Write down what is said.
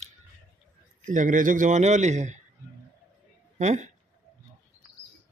ये अंग्रेजों के ज़माने वाली है, हैं?